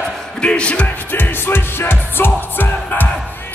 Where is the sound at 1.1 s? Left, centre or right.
Left.